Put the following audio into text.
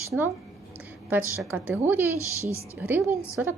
Перша категорія 6 гривень.